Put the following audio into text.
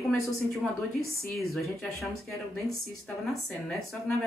Começou a sentir uma dor de siso. A gente achamos que era o dente siso que estava nascendo, né? Só que na